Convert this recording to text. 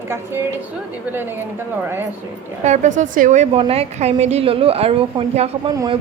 গাখীৰ দিছোঁ, দি পেলাই এনেকৈ এনেকৈ লৰাই আছোঁ এতিয়া। তাৰপাছত চেৱৈ বনাই খাই মেলি ল'লোঁ আৰু সন্ধিয়া সময়ত মই।